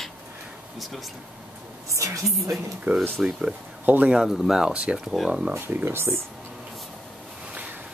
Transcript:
Just go to sleep. Just go to sleep. Go to sleep. Holding on to the mouse. You have to hold on to the mouse when you go to sleep.